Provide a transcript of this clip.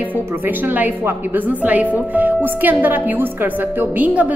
हो, professional life हो, आपकी बिजनेस लाइफ हो, उसके अंदर आप यूज कर सकते हो। Being a